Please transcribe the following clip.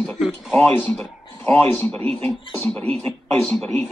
Poison, but poison, but he thinks, but he thinks, poison, but he.